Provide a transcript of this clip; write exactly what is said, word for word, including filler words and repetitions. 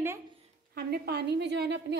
हमने पानी में जो है ना अपने।